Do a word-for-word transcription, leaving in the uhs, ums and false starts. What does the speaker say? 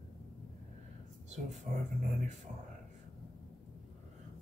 So five and ninety-five.